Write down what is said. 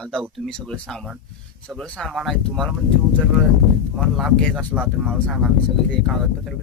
दावतो मी सगळं सामान, सगळं सामान आहे. तुम्हाला पण तो जर तुम्हाला लाभ घ्यायचा असला तर मला सांगा, मी सगळे ते कागदपत्र.